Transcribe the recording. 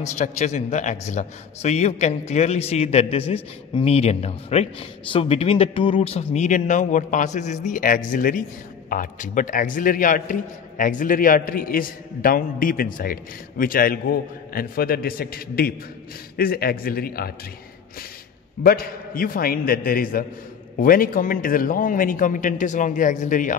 Structures in the axilla. So you can clearly see that this is median nerve, right? So between the two roots of median nerve, what passes is the axillary artery. But axillary artery is down deep inside, which I'll go and further dissect deep. This is axillary artery. But you find that there is a venae comitantes, a long venae comitantes along the axillary